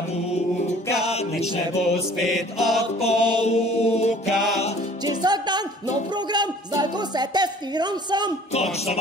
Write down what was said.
Muka, nič ne bo spet od pouka. Če vsak dan nov program, zdaj ko se testiram sam. Končno.